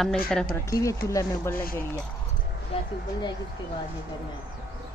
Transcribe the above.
सामने की तरफ रखी हुई है चूल्हे में उबलने के लिए। जैसे उबल जाएगी उसके बाद में फिर मैं।